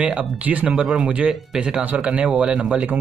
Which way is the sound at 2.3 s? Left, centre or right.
Right.